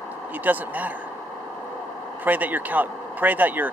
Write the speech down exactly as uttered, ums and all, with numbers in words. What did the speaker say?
It doesn't matter. Pray that your count, pray that your